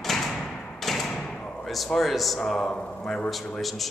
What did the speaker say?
As far as my work's relationship